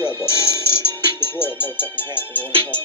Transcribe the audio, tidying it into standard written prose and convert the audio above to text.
Struggle. It's what motherfucking happened when a motherfucking.